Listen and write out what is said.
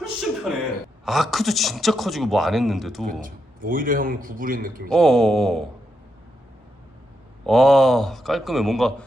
훨씬 편해. 아크도 진짜 커지고 뭐 안 했는데도. 그렇죠. 오히려 형 구부린 느낌이죠. 어어어. 와, 깔끔해. 뭔가.